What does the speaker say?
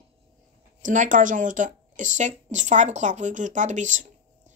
The night guard's almost done. It's 5 o'clock. We're about to be.